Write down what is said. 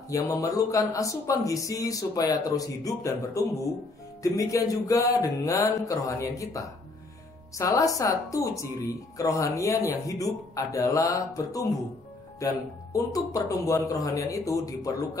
yang memerlukan asupan gizi supaya terus hidup dan bertumbuh, demikian juga dengan kerohanian kita. Salah satu ciri kerohanian yang hidup adalah bertumbuh. Dan untuk pertumbuhan kerohanian itu diperlukan